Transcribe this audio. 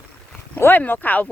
โอ้ย หมอขาว